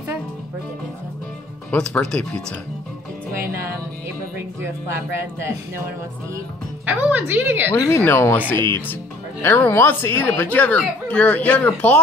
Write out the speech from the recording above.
Birthday pizza. What's birthday pizza? It's when April brings you a flatbread that no one wants to eat. Everyone's eating it. What do you mean no one wants to eat? Everyone wants to eat it, but you have your paw.